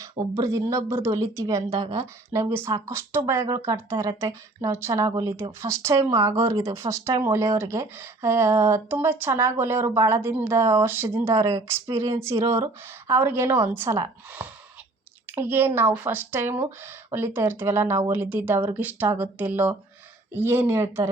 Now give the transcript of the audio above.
ಒಬ್ರದ್ದು ಇನ್ನೊಬ್ರದ್ದು ಹೊಲಿತೀವಿ ಅಂದಾಗ ನಮಗೆ ಸಾಕಷ್ಟು ಭಯಗಳು ಕಾಡ್ತಾ ಇರುತ್ತೆ. ನಾವು ಚೆನ್ನಾಗಿ ಹೊಲಿತೀವಿ, ಫಸ್ಟ್ ಟೈಮ್ ಆಗೋರ್ಗೆ, ಇದು ಫಸ್ಟ್ ಟೈಮ್ ಹೊಲಿಯೋರಿಗೆ, ತುಂಬ ಚೆನ್ನಾಗಿ ಹೊಲಿಯೋರು, ಭಾಳ ದಿನದ ವರ್ಷದಿಂದ ಅವ್ರ ಎಕ್ಸ್ಪೀರಿಯೆನ್ಸ್ ಇರೋರು, ಅವ್ರಿಗೇನೂ ಅನ್ಸೋಲ್ಲ. ಈಗೇನು ನಾವು ಫಸ್ಟ್ ಟೈಮು ಹೊಲಿತಾ ಇರ್ತೀವಲ್ಲ, ನಾವು ಹೊಲಿದಿದ್ದು ಅವ್ರಿಗೆ ಇಷ್ಟ ಆಗುತ್ತಿಲ್ಲೋ, ಏನು ಹೇಳ್ತಾರೆ.